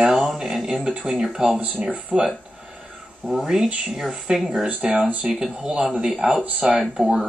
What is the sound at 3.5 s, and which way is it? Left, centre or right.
Speech, centre.